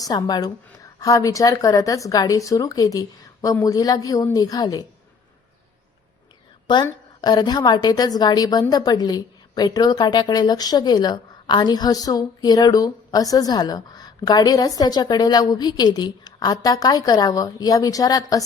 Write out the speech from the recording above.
सांभाळू हा विचार करतच गाडी सुरू केली व मुलीला घेऊन निघाले. पण अर्ध्या वाटेतच गाडी बंद पडली. पेट्रोल काट्याकडे लक्ष गेलं आणि हसू की रडू असं झालं. गाडी रस्त्याच्या कडेला उभी केली. आता काय करावं या विचारात.